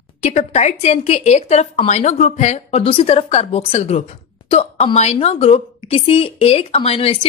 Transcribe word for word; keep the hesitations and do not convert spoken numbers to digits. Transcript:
कि peptide chain के एक तरफ अमाइनो ग्रुप है और दूसरी तरफ कार्बोक्सिल ग्रुप। तो अमाइनो ग्रुप किसी एक अमाइनो एसिड।